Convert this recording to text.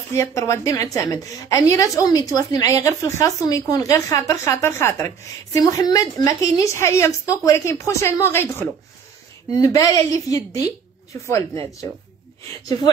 ليا 3D مع الثمن. اميرات أمي تواصلي معايا غير في الخاص وما يكون غير خاطر خاطر خاطرك. سي محمد ما كاينينش حاليا في stock، ولكن prochainement غيدخلوا. النباله اللي في يدي، شوفوا البنات، شوفوا.